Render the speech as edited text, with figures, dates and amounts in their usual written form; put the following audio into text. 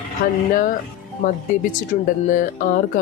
Hannah മദ്യപിച്ചിട്ടുണ്ടെന്ന് R.